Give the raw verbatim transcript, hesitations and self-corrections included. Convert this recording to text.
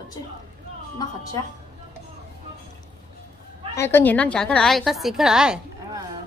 Nó hot chứ. Ai có nhìn nó trả cái lại, có gì cái lại.